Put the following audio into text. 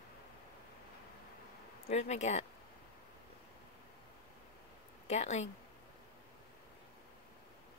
Where's my cat? Gatling.